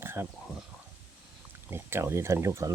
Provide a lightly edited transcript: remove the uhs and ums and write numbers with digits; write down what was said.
ครับ นี่เก่าที่ท่านยก